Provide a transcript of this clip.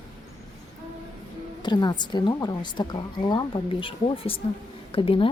13 номер, ось така лампа більш офісна, кабінет.